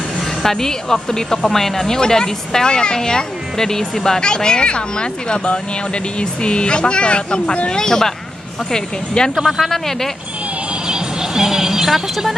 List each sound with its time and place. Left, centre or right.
0.4 s speech: centre; by 7.7 s left
7.7 s speech: centre
9.4 s a man's voice: centre
9.7 s speech: centre
10.9 s music: centre